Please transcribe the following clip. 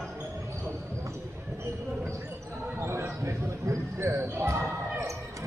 Yeah.